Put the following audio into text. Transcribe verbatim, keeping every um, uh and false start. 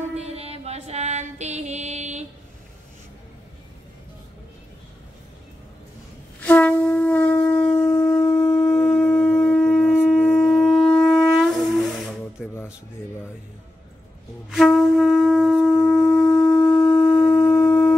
शान्तिरेव शान्तिः। ওম নমো ভগবতে বাসুদেবায়। ওম।